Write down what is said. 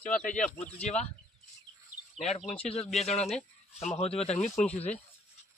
કેવા થઈ ગયા ભૂત જેવા. નેટ પૂછ્યું છે બે જણાને, એમાં સૌથી વધારે મેં પૂછ્યું છે.